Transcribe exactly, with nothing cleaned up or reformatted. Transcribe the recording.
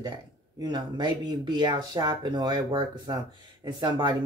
You know, maybe you be out shopping or at work or something, and somebody